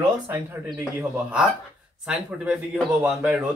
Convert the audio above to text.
Sin 30 degree হ'ব half, sin 45 degree হ'ব 1 by root.